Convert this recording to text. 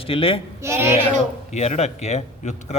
ಇಲ್ಲಿ? ಎರಡು. ಎರಡಕ್ಕೆ ವ್ಯುತ್ಕ್ರಮ.